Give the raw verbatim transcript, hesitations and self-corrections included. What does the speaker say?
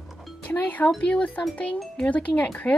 Can I help you with something? You're looking at Chris.